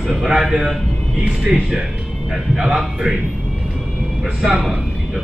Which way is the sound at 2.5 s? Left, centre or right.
Centre.